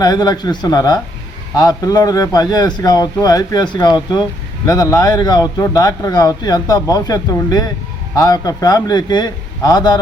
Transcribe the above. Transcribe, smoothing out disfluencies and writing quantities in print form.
5 లక్షలు ఇస్తున్నారా? ఆ పిల్లోడు రేపు ఐఏఎస్ కావచ్చు, ఐపీఎస్ కావచ్చు, లేదా లాయర్ కావచ్చు, డాక్టర్ కావచ్చు, ఎంత భవిష్యత్తు ఉండి ఆ యొక్క ఫ్యామిలీకి ఆధార.